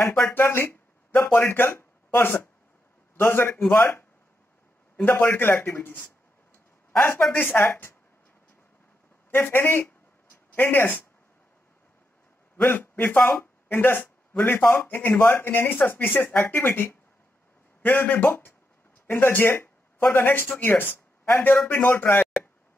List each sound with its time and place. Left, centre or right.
0.3 s speech: left
5.0 s speech: left
7.3 s speech: left
9.3 s speech: left
12.6 s a man's voice: left
16.4 s speech: left
17.8 s a man's voice: left
21.9 s speech: left